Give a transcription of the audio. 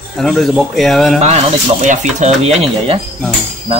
អានោះដូចសំបុក air ណា។ បាទអានោះដូចសំបុក air filter វាខ្ញុំនិយាយណា។ ហ្នឹង។